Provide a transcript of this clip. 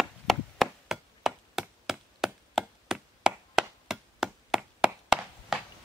(no speech)